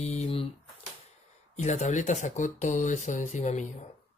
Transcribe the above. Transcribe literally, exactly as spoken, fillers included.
Y, y la tableta sacó todo eso de encima mío.